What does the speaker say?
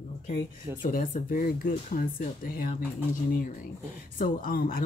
Okay, so that's a very good concept to have in engineering. So I